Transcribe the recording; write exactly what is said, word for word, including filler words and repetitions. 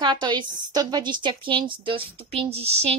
To jest sto dwadzieścia pięć do stu pięćdziesięciu.